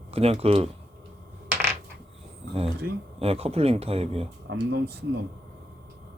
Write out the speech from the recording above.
그냥 그 예, 커플링? 예, 커플링 타입이요. 암놈, 순놈.